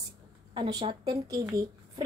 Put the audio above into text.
Ano siya, 10 KD. Free.